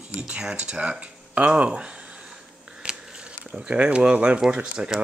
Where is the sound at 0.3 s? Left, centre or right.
Centre.